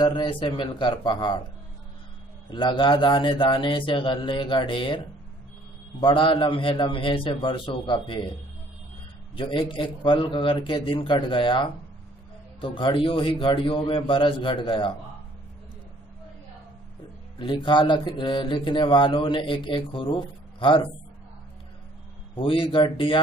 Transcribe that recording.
ज़र्रे से मिलकर पहाड़, लगा दाने दाने से गल्ले का ढेर, बड़ा लम्हे लम्हे से बरसों का फेर। जो एक एक पल करके दिन कट गया, तो घड़ियों ही घड़ियों में बरस घट गया। लिखा लिखने वालों ने एक एक हुरूफ हर्फ, हुई गड्डियाँ।